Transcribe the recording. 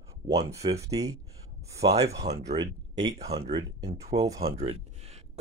150, 500, 800, and 1200.